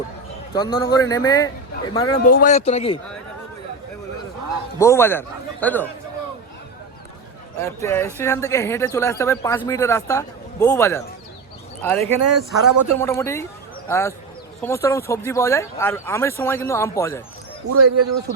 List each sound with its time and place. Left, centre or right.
0.5 s speech: centre
2.2 s speech: left
4.8 s speech: centre
7.6 s a man's voice: centre
17.8 s speech: right